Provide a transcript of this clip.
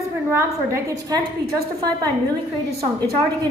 Has been around for decades can't be justified by a newly created song. It's already.